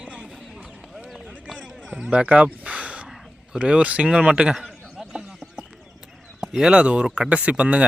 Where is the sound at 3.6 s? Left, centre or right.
Right.